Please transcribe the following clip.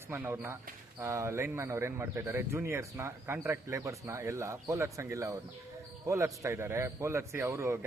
Man ಅವ್ರನ್ನ, line man ಅವ್ರು ಏನು ಮಾಡ್ತಾ ಇದ್ದಾರೆ, ಜೂನಿಯರ್ಸ್ನ, ಕಾಂಟ್ರಾಕ್ಟ್ ಲೇಬರ್ಸ್ನ ಎಲ್ಲ ಪೋಲ್ ಹತ್ಸಂಗಿಲ್ಲ, ಅವ್ರನ್ನ ಪೋಲ್ ಹಚ್ತಾ ಇದ್ದಾರೆ. ಪೋಲ್ ಹಚ್ಚಿ ಅವರು.